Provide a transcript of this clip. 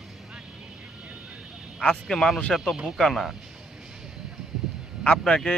আজকে মানুষ এত বোকা না। আপনাকে।